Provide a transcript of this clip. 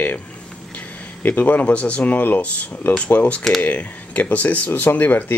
Y pues bueno, pues es uno de los juegos que pues son divertidos.